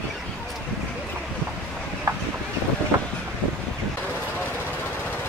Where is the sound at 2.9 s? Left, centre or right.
Right.